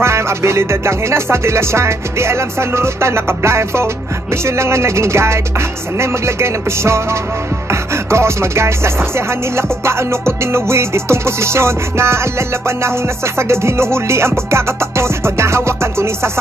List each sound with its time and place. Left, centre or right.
0.0 s music: right